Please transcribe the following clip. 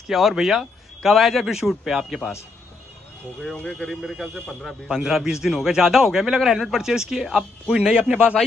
किया। और भैया कब आया जाए फिर शूट पे आपके पास? हो गए होंगे करीब मेरे ख्याल से 15-20 दिन हो गए, ज़्यादा हो गए मुझे लग रहा है हेलमेट परचेज किए। अब कोई नई अपने पास आई?